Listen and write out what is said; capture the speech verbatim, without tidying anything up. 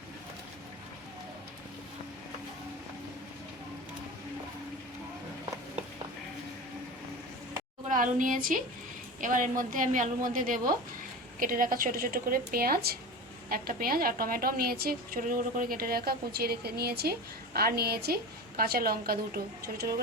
করে আলু নিয়েছি। এবার এর মধ্যে আমি আলুর মধ্যে দেব কেটে রাখা ছোটো ছোটো করে পেঁয়াজ, একটা পেঁয়াজ আর টমেটো নিয়েছি ছোটো ছোটো করে কেটে রাখা, কুচিয়ে রেখে নিয়েছি। আর নিয়েছি কাঁচা লঙ্কা দুটো ছোটো ছোটো।